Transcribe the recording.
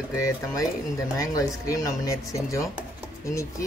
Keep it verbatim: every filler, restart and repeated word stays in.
ஏற்ற மாதிரி இந்த mango ice cream நம்ம நேற்று செஞ்சோம். இன்றைக்கி.